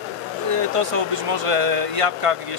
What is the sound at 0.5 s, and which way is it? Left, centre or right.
Speech, right.